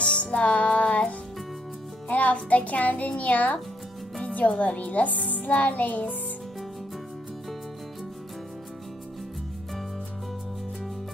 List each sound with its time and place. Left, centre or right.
0.0 s music: left
2.0 s a child's voice: left